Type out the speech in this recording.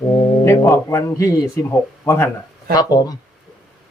โอ้ เลขออกวันที่16วันหันอ่ะ ครับผม